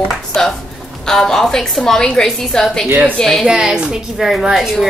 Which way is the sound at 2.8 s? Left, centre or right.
Right.